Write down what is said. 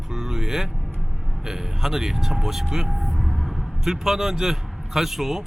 블루의 하늘이 참 멋있고요. 들판은 이제 갈수록